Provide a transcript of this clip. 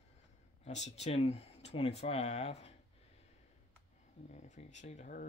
That's a 1025. If you can see the